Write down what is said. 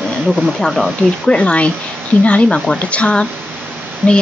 Logo မဖျောက်တော့ဒီ grid line ဒီနားလေးမှာကိုကတခြားနေ